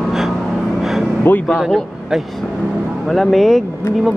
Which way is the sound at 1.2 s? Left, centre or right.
Left.